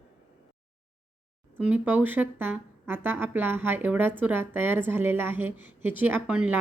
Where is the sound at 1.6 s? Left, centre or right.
Centre.